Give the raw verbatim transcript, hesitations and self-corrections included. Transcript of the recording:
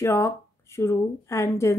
शौक शुरू एंड।